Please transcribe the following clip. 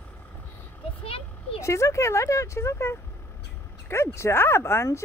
This hand here. She's okay. Let her do it. She's okay. Good job, Eunji.